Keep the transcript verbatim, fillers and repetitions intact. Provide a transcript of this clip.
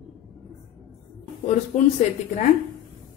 ஒரு ஸ்பூன் சேர்த்திக்கிறேன்.